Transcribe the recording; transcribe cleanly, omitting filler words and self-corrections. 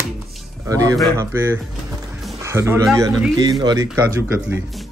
और ये वहाँ पे हनूरा नमकीन और एक काजू कतली।